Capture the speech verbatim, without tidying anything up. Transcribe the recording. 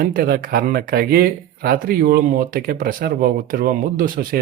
ಅಂತ್ಯದ ಕಾರಣಕ್ಕಾಗಿ ರಾತ್ರಿ ಏಳು ಮೂವತ್ತಕ್ಕೆ ಪ್ರಸಾರವಾಗುತ್ತಿರುವ ಮುದ್ದು ಸೊಸೆ.